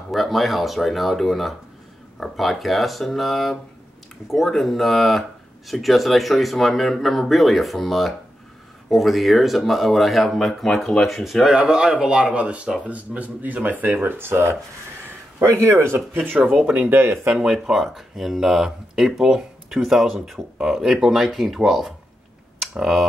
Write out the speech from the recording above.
We're at my house right now doing our podcast, and Gordon suggested I show you some of my memorabilia from over the years, what I have in my collections here. I have a lot of other stuff. These are my favorites. Right here is a picture of opening day at Fenway Park in April 1912.